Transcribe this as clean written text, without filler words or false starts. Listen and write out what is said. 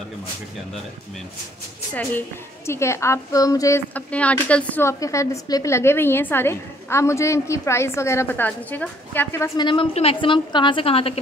के मार्केट के अंदर है मेन। सही, ठीक है। आप मुझे अपने आर्टिकल्स जो आपके खैर डिस्प्ले पे लगे हुए ही हैं सारे, आप मुझे इनकी प्राइस वगैरह बता दीजिएगा कि आपके पास minimum to maximum कहाँ से कहाँ तक के।